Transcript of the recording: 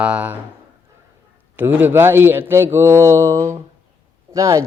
သူတစ်ပါး၏အသက်ကို သတ်